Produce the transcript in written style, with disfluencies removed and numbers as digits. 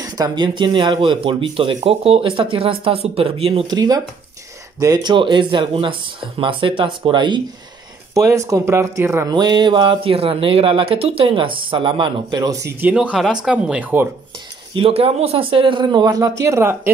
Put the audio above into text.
También tiene algo de polvito de coco. Esta tierra está súper bien nutrida. De hecho, es de algunas macetas por ahí. Puedes comprar tierra nueva, tierra negra, la que tú tengas a la mano. Pero si tiene hojarasca, mejor. Y lo que vamos a hacer es renovar la tierra.